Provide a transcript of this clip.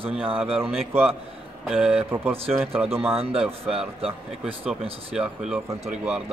Bisogna avere un'equa proporzione tra domanda e offerta, e questo penso sia quello quanto riguarda.